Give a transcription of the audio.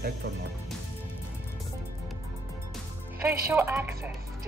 Detect or not. Facial access.